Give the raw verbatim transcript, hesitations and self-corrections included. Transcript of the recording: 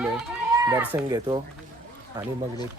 दर्शन घेतो आणि मग निघतो.